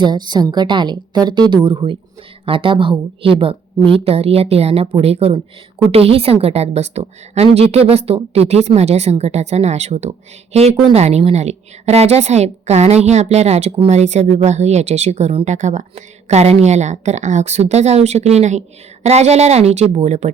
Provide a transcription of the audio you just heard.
जर संकट आले तर ते दूर होईल. आता भाऊ, हे बघ, मी तर या तिळांना पुढे करून कुठेही संकटात बसतो आणि जिथे बसतो तिथेच माझ्या संकटाचा नाश होतो. हे ऐकून राणी म्हणाली, राजासाहेब, का नाही आपल्या राजकुमारीचा विवाह याच्याशी करून टाकावा? कारण याला तर आग सुद्धा जाळू शकली नाही. राजाला राणीचे बोल.